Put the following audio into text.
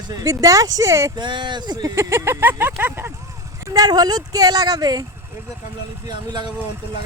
বিদেশে। আপনার হলুদ কে লাগাবে? এই যে কামলা লিছি, আমি লাগাবো, অন্তর।